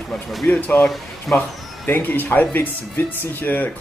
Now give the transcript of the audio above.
Manchmal Real Talk. Ich mache, denke ich, halbwegs witzige